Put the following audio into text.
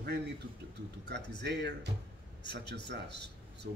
Need to cut his hair, such and such. So.